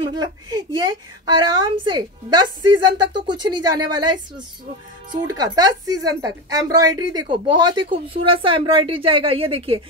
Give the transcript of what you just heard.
मतलब ये आराम से 10 सीजन तक तो कुछ नहीं जाने वाला है इस सूट का, 10 सीजन तक। एम्ब्रॉयडरी देखो, बहुत ही खूबसूरत सा एम्ब्रॉयडरी जाएगा। ये देखिए।